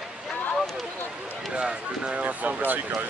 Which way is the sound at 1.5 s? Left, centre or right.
Right.